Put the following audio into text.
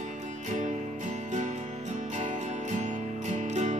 (no speech)